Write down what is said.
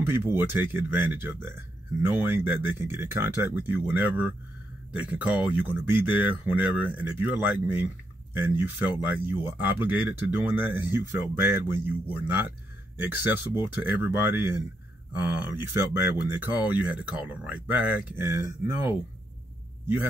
People will take advantage of that, knowing that they can get in contact with you whenever they can call, you're going to be there whenever. And if you're like me and you felt like you were obligated to doing that and you felt bad when you were not accessible to everybody, and you felt bad when they called, you had to call them right back. And no, you have